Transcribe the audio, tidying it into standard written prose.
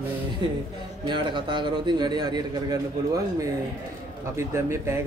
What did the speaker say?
මේ මෙයාට කතා කරොත් ඉතින් වැඩේ හරියට කරගන්න පුළුවන්. මේ අපිත් දැන් මේ පැය.